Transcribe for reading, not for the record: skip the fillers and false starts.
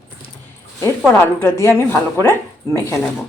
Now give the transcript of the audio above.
এরপর আলুটা দিয়ে আমি ভালো করে মেখে নেব।